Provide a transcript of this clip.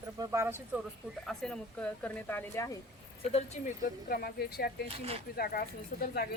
क्षेत्रफळ 1200 चौरस फूट असे नमूद करण्यात आलेले आहे. सदरची मिळकत क्रमांक 188 मोकळी जागा असून सदर जागेवर.